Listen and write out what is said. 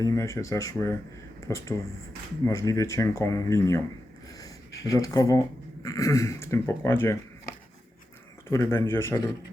Liny się zeszły po prostu możliwie cienką linią. Dodatkowo w tym pokładzie, który będzie szedł